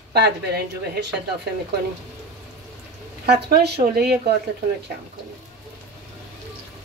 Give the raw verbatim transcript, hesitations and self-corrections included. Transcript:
بعد برنج رو بهش اضافه می‌کنیم. حتما شعله گازتون رو کم کنید.